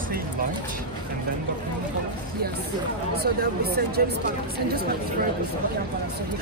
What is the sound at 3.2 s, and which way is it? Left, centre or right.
Speech, right.